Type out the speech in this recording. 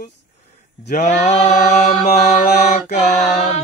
Jamalah kami.